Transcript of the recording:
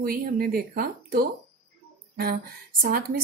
हुई हमने देखा तो साथ में।